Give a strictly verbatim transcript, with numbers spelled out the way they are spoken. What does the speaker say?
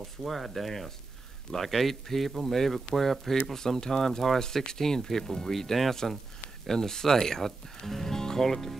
Square dance. Like eight people, maybe queer people, sometimes high as sixteen people be dancing in the say. I call it the.